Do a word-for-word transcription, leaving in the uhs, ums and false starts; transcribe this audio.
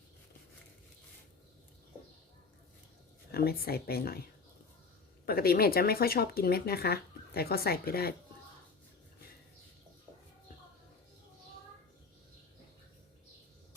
เอาเม็ดใส่ไปหน่อย ปกติแม่จะไม่ค่อยชอบกินเม็ดนะคะ แต่ก็ใส่ไปได้